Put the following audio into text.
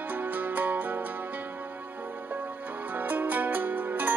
(no speech)